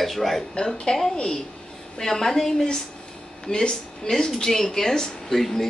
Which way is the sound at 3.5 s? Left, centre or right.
Left.